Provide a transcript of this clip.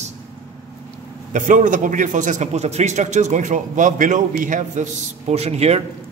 The floor of the popliteal fossa is composed of three structures. Going from above below, we have this portion here.